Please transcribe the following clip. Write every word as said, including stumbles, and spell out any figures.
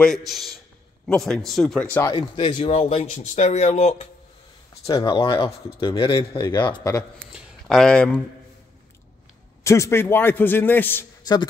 Which, nothing super exciting. There's your old ancient stereo look. Let's turn that light off, it's doing me head in. There you go, that's better. Um, two-speed wipers in this. It's had the